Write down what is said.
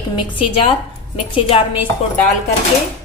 एक mixie jar में इसको डाल करके।